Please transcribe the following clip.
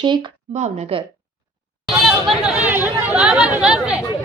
Sheikh, Bhavnagar.